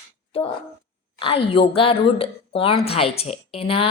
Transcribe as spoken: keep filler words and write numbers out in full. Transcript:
તો આ યોગારૂઢ કોણ થાય છે એના?